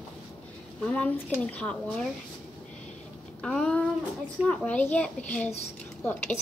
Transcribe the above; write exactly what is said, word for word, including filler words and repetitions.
My mom's getting hot water. Um, it's not ready yet because, look, it's